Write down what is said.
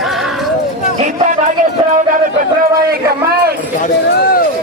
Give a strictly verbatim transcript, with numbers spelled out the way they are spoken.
గీతా నాగేశ్వరరావు గారు, పెట్రోవాయి కమ్మాయి.